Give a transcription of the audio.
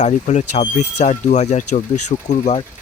তারিখ হলো 26/4/2024 শুক্রবার।